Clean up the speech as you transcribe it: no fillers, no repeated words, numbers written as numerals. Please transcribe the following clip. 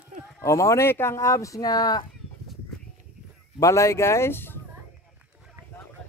O mao ni kang Abs nga balay, guys.